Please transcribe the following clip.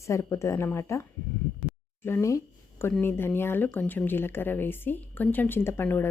సరిపోతుంది అన్నమాట. ఇంట్లోనే కొన్ని ధనియాలు, కొంచెం జీలకర్ర వేసి, కొంచెం చింతపండు కూడా.